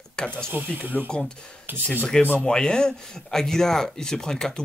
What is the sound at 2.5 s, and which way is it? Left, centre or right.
Speech, centre.